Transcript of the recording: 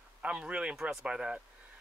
I'm really impressed by that.